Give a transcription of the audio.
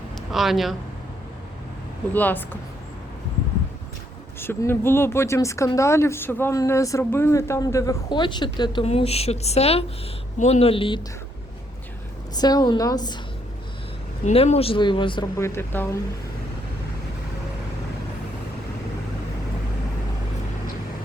Аня, будь ласка. Щоб не було потім скандалів, що вам не зробили там, де ви хочете, тому що це моноліт. Це у нас неможливо зробити там.